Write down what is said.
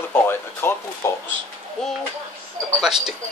Buy a cardboard box or a plastic.